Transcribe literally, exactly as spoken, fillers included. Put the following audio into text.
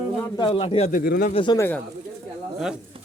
দাও লাঠি হাতে করে না, পেছনে কেন? হ্যাঁ।